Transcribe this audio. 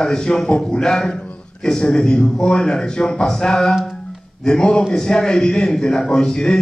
Adhesión popular que se desdibujó en la elección pasada, de modo que se haga evidente la coincidencia.